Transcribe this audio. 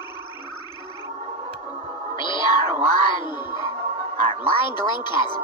We are one. Our mind link has